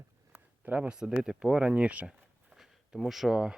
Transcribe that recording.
Треба садити пораніше. Тому що